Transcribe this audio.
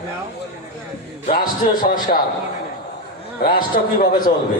রাষ্ট্রীয় সংস্কার, রাষ্ট্র কিভাবে চলবে।